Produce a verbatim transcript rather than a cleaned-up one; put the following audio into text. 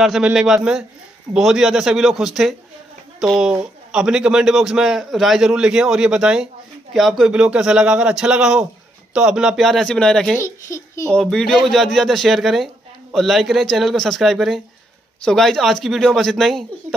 से मिलने के बाद में बहुत ही ज़्यादा सभी लोग खुश थे। तो अपनी कमेंट बॉक्स में राय ज़रूर लिखें और ये बताएं कि आपको ये ब्लॉग कैसा लगा। अगर अच्छा लगा हो तो अपना प्यार ऐसे बनाए रखें और वीडियो को ज़्यादा से ज़्यादा शेयर करें और लाइक करें, चैनल को सब्सक्राइब करें। सो गाइज आज की वीडियो में बस इतना ही।